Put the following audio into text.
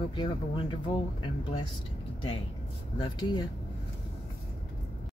Hope you have a wonderful and blessed day. Love to you.